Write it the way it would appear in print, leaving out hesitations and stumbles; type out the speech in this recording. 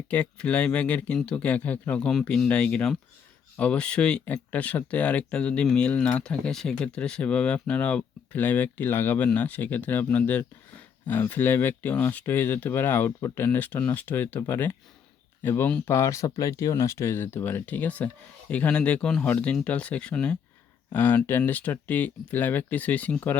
এক এক ফ্লাইব্যাগের কিন্তু এক এক রকম পিন ডায়াগ্রাম। অবশ্যই একটার সাথে আরেকটা যদি মিল না থাকে সেক্ষেত্রে সেভাবে আপনারা ফ্লাইব্যাগটি লাগাবেন না, সেক্ষেত্রে আপনাদের ফ্লাইব্যাগটিও নষ্ট হয়ে যেতে পারে, আউটপুট ট্রানজিস্টর নষ্ট হয়ে যেতে পারে এবং পাওয়ার সাপ্লাইটিও নষ্ট হয়ে যেতে পারে, ঠিক আছে। এখানে দেখুন হরিজন্টাল সেকশনে ট্রানজিস্টরটি ফ্লাইব্যাগটি সুইচিং করা।